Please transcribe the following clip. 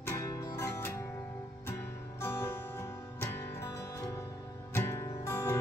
(no speech)